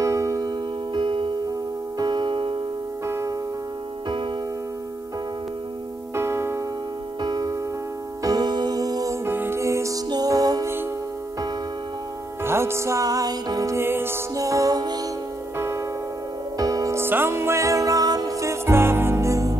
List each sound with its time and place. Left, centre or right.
0.0 s music: right
0.4 s music: right
2.0 s music: right
6.1 s music: right
7.2 s music: right
9.1 s music: right
10.0 s music: right
12.4 s music: right
13.7 s music: right
14.3 s music: right
15.5 s music: right
16.5 s music: right
16.9 s music: right